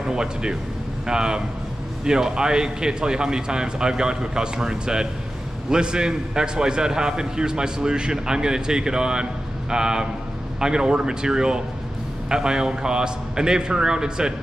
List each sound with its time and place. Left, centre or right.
0.0 s a man's voice: centre